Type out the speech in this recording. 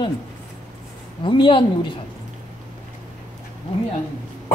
우미한 요리사죠. 우미한 요리사.